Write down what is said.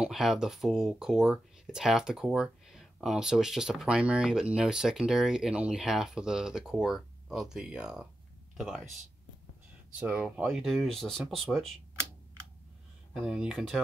Have the full core. It's half the core. So it's just a primary but no secondary, and only half of the core of the device. So all you do is a simple switch, and then you can tell.